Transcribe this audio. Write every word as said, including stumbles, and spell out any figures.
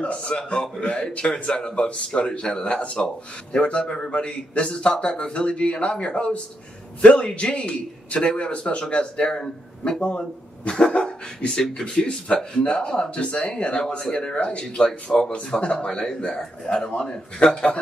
So, right? Turns out I'm both Scottish and an asshole. Hey, what's up, everybody? This is Talk Talk with Philly G, and I'm your host, Philly G. Today we have a special guest, Darren McMullen. You seem confused about No, I'm just saying it. I want to get it right. Did you like almost fuck up my name there? I don't want to.